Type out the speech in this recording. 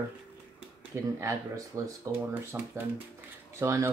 Get an address list going or something, so I know